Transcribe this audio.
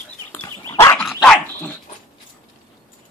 (no speech)